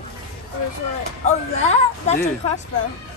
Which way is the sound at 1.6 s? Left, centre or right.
Centre.